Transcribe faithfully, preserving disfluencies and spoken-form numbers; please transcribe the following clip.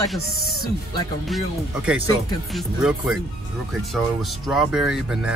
Like a soup, like a real Okay, so real quick, soup. Real quick. So it was strawberry banana.